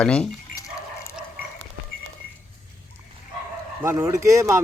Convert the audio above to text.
అని. మనోడికి మా.